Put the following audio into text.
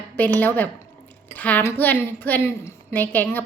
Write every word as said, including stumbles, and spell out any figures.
เป็นแล้วแบบ ถามเพื่อนเพื่อนในแก๊งอะ